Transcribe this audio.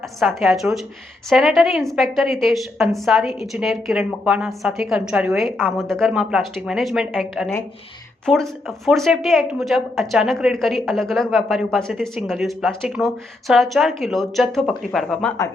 સાથે આજરોજ sanitary inspector Hitesh Ansari, ઇજનેર કિરણ મકવાણા સાથે કર્મચારીઓએ આમોદનગરમાં plastic management act અને food safety act મુજબ અચાનક રેડ કરી અલગ અલગ વેપારીઓ પાસેથી સિંગલ યુઝ પ્લાસ્ટિકનો 4.5 કિલો જથ્થો પકડી પાડવામાં આવ્યો.